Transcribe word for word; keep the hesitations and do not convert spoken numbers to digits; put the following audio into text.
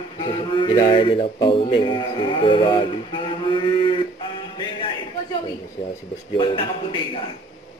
Ginaya nila Paul Meng, si Kuya Wally. Mengay, Ayan, si, si Boss Joey. Ba't nakaputi ka?